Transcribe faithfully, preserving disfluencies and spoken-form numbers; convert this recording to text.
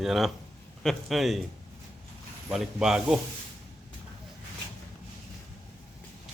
Yan na. Balik bago.